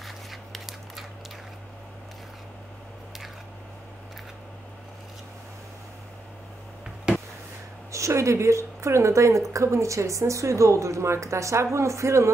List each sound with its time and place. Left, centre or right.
0.0 s scissors: centre
7.1 s a sound: centre
7.9 s a woman's voice: right